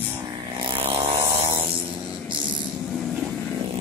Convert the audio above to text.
(no speech)